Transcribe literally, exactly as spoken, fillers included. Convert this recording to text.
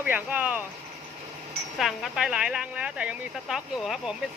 เหวี่ยงก็ สั่งกันไปหลายลังแล้ว แต่ยังมีสต็อกอยู่ครับผมเป็น